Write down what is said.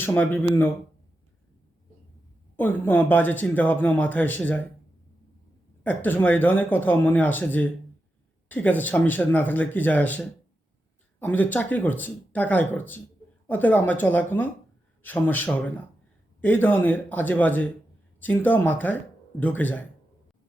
সময় বিভিন্ন ওই বাজে চিন্তাভাবনা মাথায় এসে যায়। একটা সময় এই ধরনের কথাও মনে আসে যে ঠিক আছে, স্বামীর সাথে না থাকলে কী যায় আসে, আমি তো চাকরি করছি, টাকা আয় করছি, অতএব আমার চলার কোনো সমস্যা হবে না। এই ধরনের আজে বাজে চিন্তাও মাথায় ঢুকে যায়।